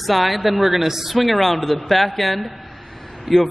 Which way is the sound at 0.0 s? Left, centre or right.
Centre.